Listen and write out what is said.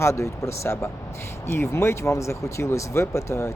Нагадують про себе. І вмить вам захотілось випити.